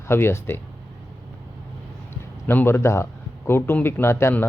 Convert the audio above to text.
हवी असते. नंबर 10, कौटुंबिक नात्यांना.